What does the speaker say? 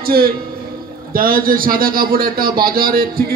দেখা যাচ্ছে সাদা কাপড় একটা বাজারের থেকে।